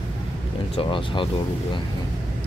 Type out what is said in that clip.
这边走了超多路的。